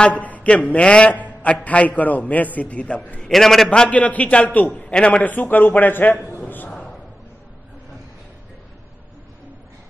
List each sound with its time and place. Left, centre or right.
0.0 s a man's voice: left
3.3 s a man's voice: centre
3.9 s a man's voice: left
5.2 s a man's voice: left
6.4 s a sound: left